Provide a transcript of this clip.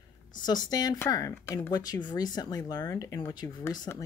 So stand firm in what you've recently learned and what you've recently